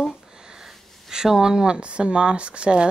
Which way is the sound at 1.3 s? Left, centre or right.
Centre.